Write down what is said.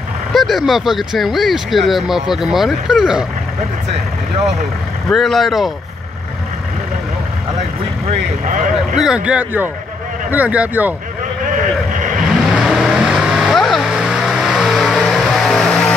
Put that motherfucking 10. We ain't scared of that motherfucking money. Put it up. Put the 10. In y'all hood. Red light off. I like wheat bread. We gonna gap y'all. We gonna gap y'all. Ah.